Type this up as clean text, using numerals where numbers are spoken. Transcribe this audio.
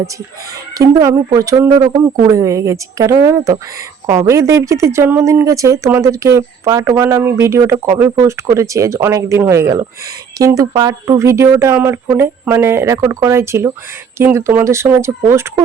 আছি, কিন্তু আমি প্রচণ্ড রকম কুঁড়ে হয়ে গেছি। কেন জানো তো? কবে দেবজিতের জন্মদিন গেছে, তোমাদেরকে পার্ট 1 আমি ভিডিওটা কবে পোস্ট করেছি, আজ অনেক দিন হয়ে গেল। কিন্তু পার্ট 2 ভিডিওটা আমার ফোনে মানে রেকর্ড করাই ছিল, কিন্তু তোমাদের সঙ্গে যে পোস্ট।